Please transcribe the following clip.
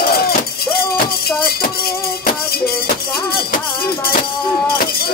どうかそれだけ皆様よ。